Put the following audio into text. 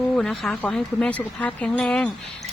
นะคะ ขอให้คุณแม่สุขภาพแข็งแรง